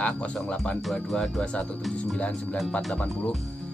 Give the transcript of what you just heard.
0822 2179 9480.